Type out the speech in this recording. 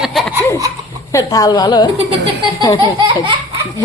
थाल ভালো।